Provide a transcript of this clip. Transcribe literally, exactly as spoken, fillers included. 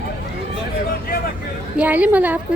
Yerli malı haftası.